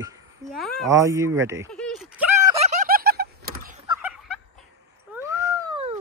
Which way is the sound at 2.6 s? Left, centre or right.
Right.